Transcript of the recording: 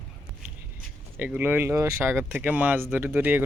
এগুলো হইলো সাগর থেকে মাছ ধরে ধরে এগুলো।